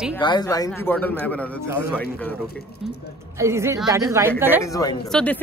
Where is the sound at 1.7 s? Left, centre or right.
Centre.